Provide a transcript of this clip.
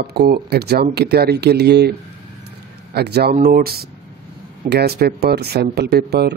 आपको एग्ज़ाम की तैयारी के लिए exam notes, guess paper, sample paper।